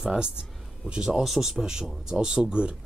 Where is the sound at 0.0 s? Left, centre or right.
Centre.